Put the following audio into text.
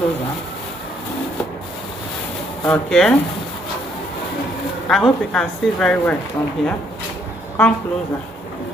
Closer. Okay. I hope you can see very well from here. Come closer.